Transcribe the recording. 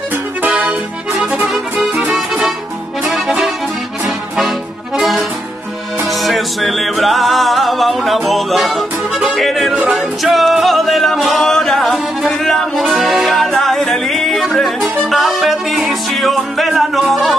Se celebraba una boda en el rancho de la Mora, la música al aire libre a petición de la novia.